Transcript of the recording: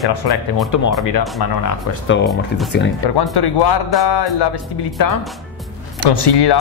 La soletta è molto morbida, ma non ha questa ammortizzazione. Per quanto riguarda la vestibilità, consigli la